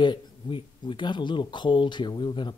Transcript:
We got a little cold here. We were going to